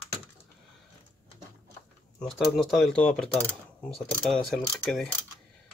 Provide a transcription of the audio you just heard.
No está del todo apretado. Vamos a tratar de hacer lo que quede.